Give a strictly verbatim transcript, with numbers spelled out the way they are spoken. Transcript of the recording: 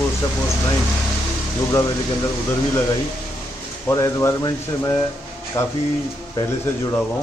Post है, post nine Nubra valley के अंदर, उधर भी लगाई। और एनवायरनमेंट से मैं काफ़ी पहले से जुड़ा हुआ हूँ।